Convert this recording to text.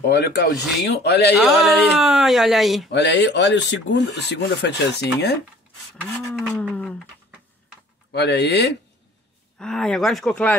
Olha o caldinho, olha aí, olha aí. Ai, olha aí. Olha aí, olha o segundo, a segunda fatiazinha. Olha aí. Ai, agora ficou claro.